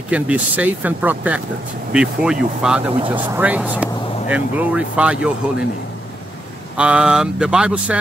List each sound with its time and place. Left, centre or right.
0.1 s speech: centre
2.9 s speech: right
3.3 s speech: centre
6.8 s speech: centre